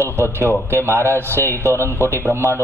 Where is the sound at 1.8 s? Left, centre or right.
Right.